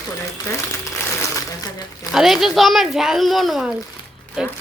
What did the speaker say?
করে একটা, দেখা যাক। আরে এটা তো আমার ভ্যালমন মাল।